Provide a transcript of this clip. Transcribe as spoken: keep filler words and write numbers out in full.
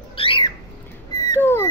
তো।